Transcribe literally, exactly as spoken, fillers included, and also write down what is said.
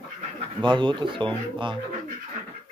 Dva złote są. A.